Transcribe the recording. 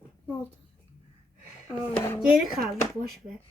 Ne oldu? Geri kaldı, boş ver.